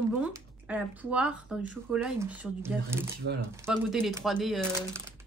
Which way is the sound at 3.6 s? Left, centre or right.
Centre.